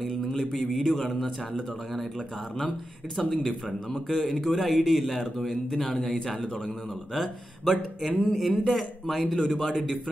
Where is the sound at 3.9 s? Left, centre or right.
Left.